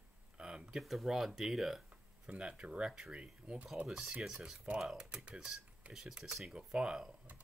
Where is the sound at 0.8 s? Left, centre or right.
Centre.